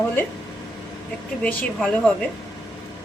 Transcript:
তাহলে একটু বেশি ভালো হবে।